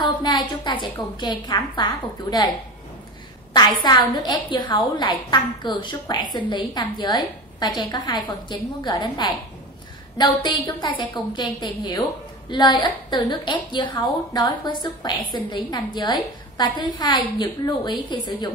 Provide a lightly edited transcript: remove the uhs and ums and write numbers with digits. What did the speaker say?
Hôm nay chúng ta sẽ cùng Trang khám phá một chủ đề: tại sao nước ép dưa hấu lại tăng cường sức khỏe sinh lý nam giới? Và Trang có hai phần chính muốn gửi đến bạn. Đầu tiên, chúng ta sẽ cùng Trang tìm hiểu lợi ích từ nước ép dưa hấu đối với sức khỏe sinh lý nam giới. Và thứ hai, những lưu ý khi sử dụng.